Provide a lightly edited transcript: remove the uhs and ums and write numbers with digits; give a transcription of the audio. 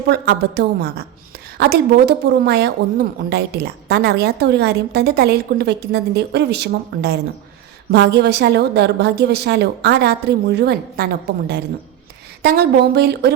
ചിലപ്പോൾ അബദ്ധവുമാകാം. അതിൽ ബോധപൂർവമായ ഒന്നും ഉണ്ടായിട്ടില്ല. താൻ അറിയാത്ത ഒരു കാര്യം തന്റെ തലയിൽ കൊണ്ട് വയ്ക്കുന്നതിന്റെ ഒരു വിഷമം ഉണ്ടായിരുന്നു. ഭാഗ്യവശാലോ ദൗർഭാഗ്യവശാലോ ആ രാത്രി മുഴുവൻ താൻ ഒപ്പമുണ്ടായിരുന്നു. തങ്ങൾ ബോംബെയിൽ ഒരു